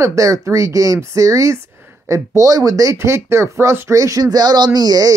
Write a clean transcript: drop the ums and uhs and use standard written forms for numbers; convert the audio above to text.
Of their 3-game series, and boy, would they take their frustrations out on the A's.